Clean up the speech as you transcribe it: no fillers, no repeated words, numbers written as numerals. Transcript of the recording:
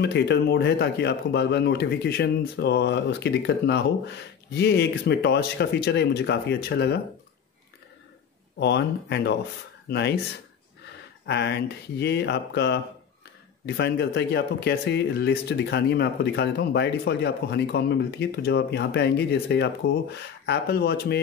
Theatre mode है ताकि आपको बार बार नोटिफिकेशंस और उसकी दिक्कत ना हो। ये एक इसमें टॉर्च का फीचर है, ये मुझे काफ़ी अच्छा लगा। On and off, nice. And ये आपका डिफाइन करता है कि आपको कैसे लिस्ट दिखानी है। मैं आपको दिखा देता हूँ। बाय डिफ़ॉल्ट ये आपको हनीकॉम्ब में मिलती है, तो जब आप यहाँ पे आएंगे, जैसे आपको एप्पल वॉच में।